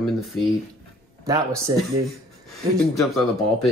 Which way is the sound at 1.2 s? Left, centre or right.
Centre.